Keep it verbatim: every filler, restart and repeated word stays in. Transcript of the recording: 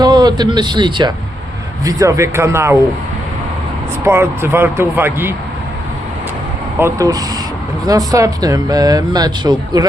Co o tym myślicie, widzowie kanału Sport Warty Uwagi? Otóż w następnym e, meczu.